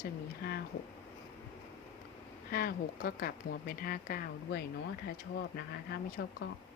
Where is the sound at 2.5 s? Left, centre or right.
Left.